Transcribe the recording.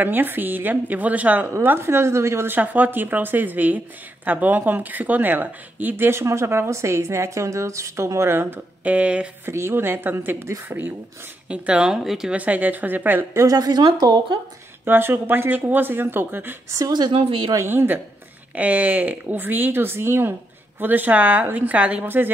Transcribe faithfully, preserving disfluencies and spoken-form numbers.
Minha filha. Eu vou deixar lá no finalzinho do vídeo, vou deixar a fotinha pra vocês verem, tá bom? Como que ficou nela. E deixa eu mostrar pra vocês, né? Aqui onde eu estou morando é frio, né? Tá no tempo de frio. Então, eu tive essa ideia de fazer pra ela. Eu já fiz uma touca. Eu acho que eu compartilhei com vocês a touca. Se vocês não viram ainda, é, o videozinho, vou deixar linkado aqui pra vocês verem.